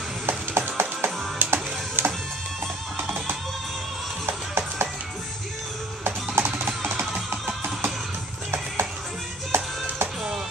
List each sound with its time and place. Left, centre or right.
0.3 s music: right
1.4 s music: right
4.3 s music: right
6.0 s music: right
9.5 s music: right